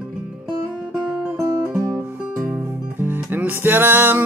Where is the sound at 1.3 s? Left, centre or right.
Right.